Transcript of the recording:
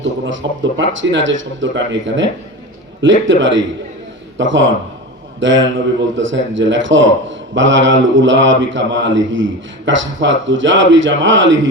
কোনো শব্দ পাচ্ছি না যে শব্দটা আমি এখানে লিখতে পারি। তখন দয়াল নবী বলতেছেন যে লেখো, বালাগাল উলা বিকামালিহি কাশাফাত দুজা বিজামালিহি।